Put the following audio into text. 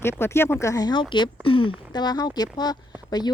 เก็บกระเทียมเพิ่นก็ให้เฮาเก็บ แต่ว่าเฮาเก็บพอไปอยู่